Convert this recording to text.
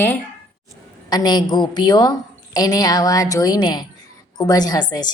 અને ગોપીઓ એને આવા જોઈને ખૂબ જ હસે છે.